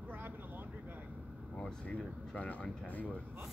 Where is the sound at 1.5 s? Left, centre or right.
Left.